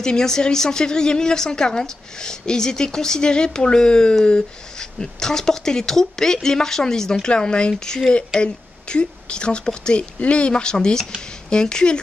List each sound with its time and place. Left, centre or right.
0.0 s a woman's voice: centre